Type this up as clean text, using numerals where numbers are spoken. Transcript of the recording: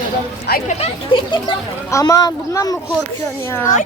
Ay köpek. Aman bundan mı korkuyorsun ya?